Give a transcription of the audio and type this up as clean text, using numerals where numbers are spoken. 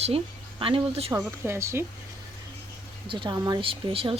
পানি বলতে শরবত খেয়ে আসি, যেটা আমার স্পেশাল।